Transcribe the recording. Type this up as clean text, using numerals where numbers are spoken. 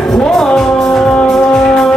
1.